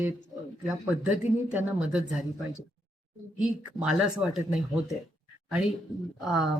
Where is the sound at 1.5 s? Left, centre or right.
Centre.